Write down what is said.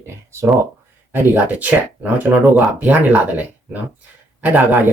တယ်။ ဆိုတော့ အဲ့ဒီကတစ်ချက်နော်။ ကျွန်တော်တို့က ဘယ်ကနေလာတယ်လဲနော်။ အဲ့ဒါက